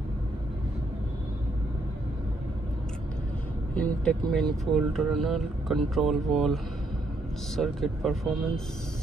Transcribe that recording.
Intake manifold, runner control valve, circuit performance.